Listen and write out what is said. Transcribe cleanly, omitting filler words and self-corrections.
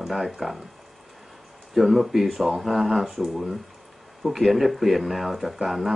ได้กัน จนเมื่อปี 2550 ผู้เขียนได้เปลี่ยนแนวจากการนั่ง